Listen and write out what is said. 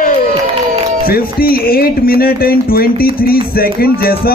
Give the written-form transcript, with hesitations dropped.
58 minute and 23 second जैसा।